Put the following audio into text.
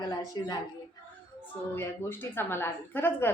अशी झाली आहे. सो या गोष्टीचा मला खरंच.